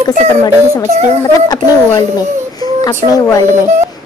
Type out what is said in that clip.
को super model ही समझती हूँ, मतलब अपने वर्ल्ड में।